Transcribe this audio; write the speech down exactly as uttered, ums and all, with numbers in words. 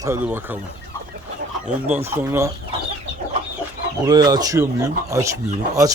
Hadi bakalım. Ondan sonra burayı açıyor muyum? Açmıyorum. Aç.